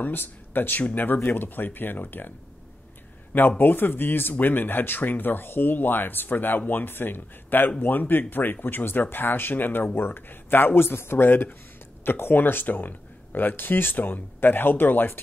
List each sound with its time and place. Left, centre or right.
0.0 s speech: left
3.3 s speech: left